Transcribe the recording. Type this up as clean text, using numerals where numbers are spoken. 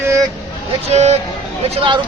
1, 101, 110.